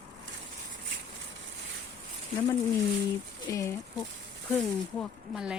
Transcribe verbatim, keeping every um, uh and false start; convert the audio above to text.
แล้วมันมีเออพวกผึ้งพวกแมล